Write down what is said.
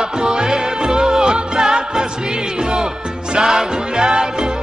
Από έρωτα τα σβήνω, σαν γουλιά.